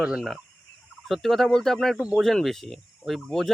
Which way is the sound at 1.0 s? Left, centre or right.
Centre.